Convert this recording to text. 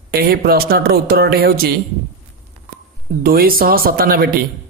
ଏହି ପ୍ରଶ୍ନଟିର ଉତ୍ତରଟି ହେଉଛି 297ଟି।